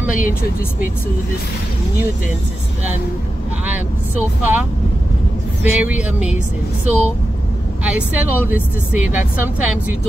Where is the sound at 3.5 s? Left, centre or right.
Centre.